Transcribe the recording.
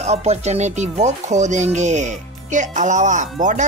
Opportunity वो खो देंगे। के अलावा बॉर्डर।